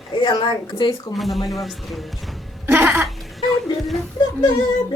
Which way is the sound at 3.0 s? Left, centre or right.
Centre.